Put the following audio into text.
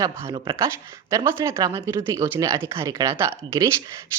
ಭಾನುಪ್ರಕಾಶ್, ಧರ್ಮಸ್ಥಳ ಗ್ರಾಮಾಭಿವೃದ್ಧಿ ಯೋಜನೆ ಅಧಿಕಾರಿಗಳಾದ ಗಿರೀಶ್.